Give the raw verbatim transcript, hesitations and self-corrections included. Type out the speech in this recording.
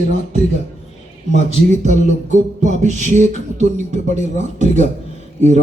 రాత్రిగా, మా జీవితాలలో గొప్ప అభిషేకంతో నింపబడే రాత్రిగా ఈ.